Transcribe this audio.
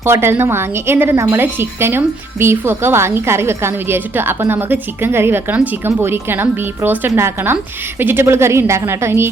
ഹോട്ടലിൽ നിന്ന് വാങ്ങി. എന്നിട്ട് നമ്മൾ ചിക്കനും ബീഫും ഒക്കെ വാങ്ങി കറി വെക്കാമെന്ന് വിചാരിച്ചിട്ട്. അപ്പോൾ നമുക്ക് ചിക്കൻ കറി വെക്കണം, ചിക്കൻ പൊരിക്കണം, ബീഫ് റോസ്റ്റ് ഉണ്ടാക്കണം, വെജിറ്റബിൾ കറി ഉണ്ടാക്കണം കേട്ടോ. ഇനി.